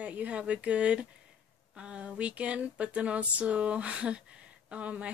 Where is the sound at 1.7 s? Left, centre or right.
Centre.